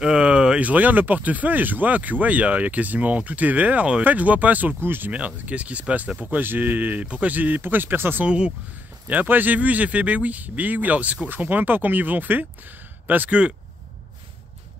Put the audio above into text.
Et je regarde le portefeuille et je vois que ouais, il y a quasiment tout est vert. En fait, je vois pas sur le coup. Je dis merde, qu'est-ce qui se passe là? Pourquoi je perds 500 euros? Et après, j'ai vu, j'ai fait ben oui, ben oui. Alors, je comprends même pas comment ils ont fait parce que.